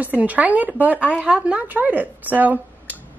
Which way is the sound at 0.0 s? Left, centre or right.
Right.